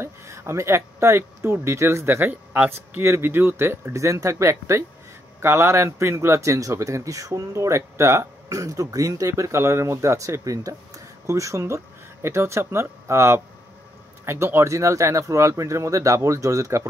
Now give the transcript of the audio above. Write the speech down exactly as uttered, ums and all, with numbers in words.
আমি একটা একটু ডিটেলস দেখাই। আজকের ভিডিওতে ডিজাইন থাকবে একটাই, কালার অ্যান্ড প্রিন্টগুলো চেঞ্জ হবে। দেখেন কি সুন্দর একটা একটু গ্রিন টাইপের কালারের মধ্যে আছে এই প্রিন্টটা, খুবই সুন্দর। এটা হচ্ছে আপনার একদম original China floral প্রিন্টের মধ্যে ডাবল জর্জেট কাপড়।